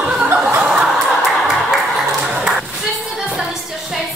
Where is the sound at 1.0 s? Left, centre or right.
Centre.